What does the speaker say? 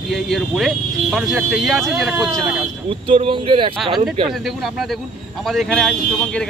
ইয়ের উপরে মানুষের একটা ইয়ে আছে যেটা করছে না কাজটা। উত্তরবঙ্গের এক কারণ 100%। দেখুন আপনারা দেখুন, আমাদের এখানে উত্তরবঙ্গের।